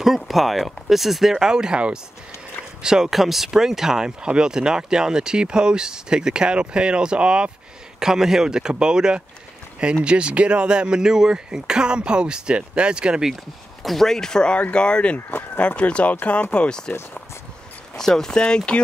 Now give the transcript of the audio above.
Poop pile. This is their outhouse. So come springtime, I'll be able to knock down the T-posts, take the cattle panels off, come in here with the Kuboda, and just get all that manure and compost it. That's gonna be great for our garden after it's all composted. So thank you.